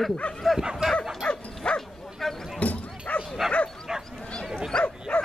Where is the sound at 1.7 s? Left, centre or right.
Left.